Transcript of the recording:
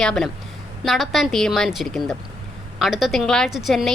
പ്രഖ്യാപനം നടത്താൻ തീരുമാനിച്ചിരിക്കുന്നത്. അടുത്ത തിങ്കളാഴ്ച ചെന്നൈ.